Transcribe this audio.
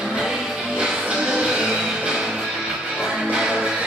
(no speech)